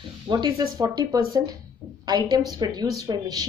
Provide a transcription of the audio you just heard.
What is this 40%? Items produced by machine.